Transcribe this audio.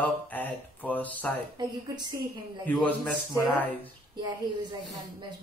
Love at first sight. Like you could see him, like he was mesmerized. Still. Yeah, he was like mesmerized.